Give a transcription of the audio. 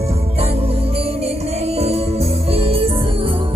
தந்தேன் என்னை இயேசு.